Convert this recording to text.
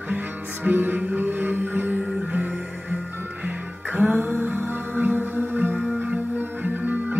Spirit, come.